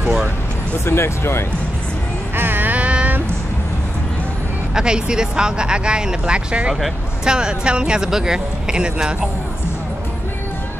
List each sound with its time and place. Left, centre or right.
0.8 s speech: left
2.3 s a sound: right
4.7 s speech: centre